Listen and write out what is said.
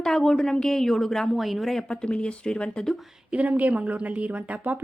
Gold ನಮಗೆ 7 gram 570 ಮಿಲಿಯಷ್ಟು ಇರುವಂಥದ್ದು. ಇದು ನಮಗೆ ಮಂಗಳೂರಿನಲ್ಲಿ ಇರುವಂಥ ಪಾಪ್ಯುಲರ್.